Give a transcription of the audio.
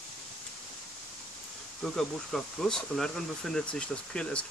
Böker Bushcraft Plus und da drin befindet sich das PLS.